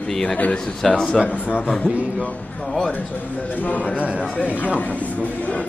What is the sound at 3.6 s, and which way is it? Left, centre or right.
Speech, left.